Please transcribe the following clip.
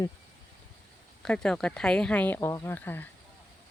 เขาเจ้าก็ไถไร่ออกนะคะ